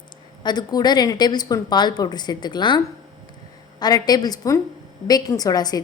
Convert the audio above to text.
அது கூட 2 table spoon பால் powder சேர்த்துக்கலாம். அரை table spoon baking soda.